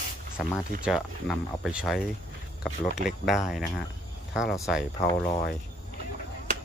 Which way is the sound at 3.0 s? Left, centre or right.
Centre.